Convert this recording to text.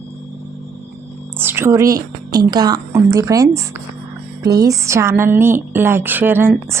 Story ఇంకా ఉంది friends. Please ఛానల్ని like, share and.